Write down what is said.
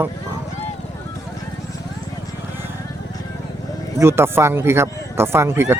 อยู่ตะฟังพี่ครับตะฟังพี่ก็